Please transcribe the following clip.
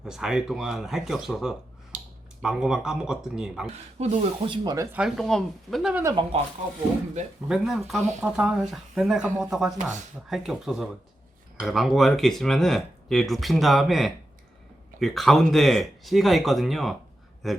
4일 동안 할 게 없어서 망고만 까먹었더니 너 왜 거짓말해? 4일 동안 맨날 맨날 망고 안 까먹었는데? 맨날 까먹었다, 맨날 까먹었다고 하진 않았어. 할 게 없어서 그렇지. 그래서 망고가 이렇게 있으면은 얘 눕힌 다음에 여기 가운데 씨가 있거든요. 그래서